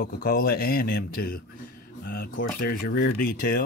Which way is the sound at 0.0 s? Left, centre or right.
Left.